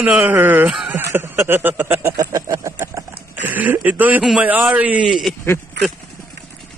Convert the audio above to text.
Owner. Ito yung may-ari.